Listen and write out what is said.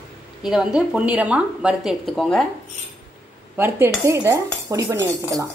இதை வந்து பொன்னிறமாக வறுத்து எடுத்துக்கோங்க. வறுத்து எடுத்து இதை பொடி பண்ணி வச்சுக்கலாம்.